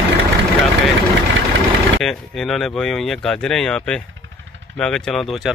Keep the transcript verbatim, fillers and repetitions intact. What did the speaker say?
जाके इन्होंने बोई हुई हैं गाजरें यहाँ पे। मैं आगे चलो दो चार।